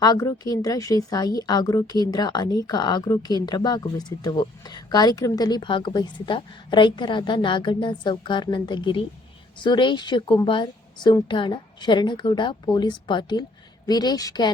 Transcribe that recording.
Agro ಕೇಂದ್ರ, Shri Sai agro ಕೇಂದ್ರ, ಅನೇಕ ಆಗ್ರೋ ಕೇಂದ್ರ ಭಾಗವಹಿಸಿದ್ದವು. ಕಾರ್ಯಕ್ರಮದಲ್ಲಿ ಭಾಗವಹಿಸಿದ ರೈತರಾದ ನಾಗಣ್ಣ ಸೌಕಾರ್ ನಂದಗಿರಿ, ಸುರೇಶ್ ಕುಂಬಾರ್ ಸುಂಟಾಣ, ಶರಣಗೌಡ ಪೊಲೀಸ್ ಪಾಟೀಲ್, ವೀರೇಶ್.